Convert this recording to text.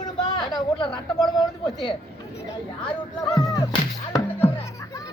ஏடா, வீட்டுல ரட்டை போட விழுந்து போச்சு. யார் வீட்டுல? யார் வீட்டுல சொல்ற?